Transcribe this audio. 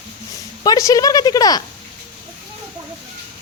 पडशील बरं का तिकडं.